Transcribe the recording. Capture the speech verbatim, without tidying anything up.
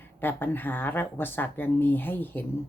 แต่ปัญหาและอุปสรรคยังมีให้เห็น